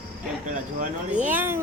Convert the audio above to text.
કેમ પેલા જોવાનો નહીં?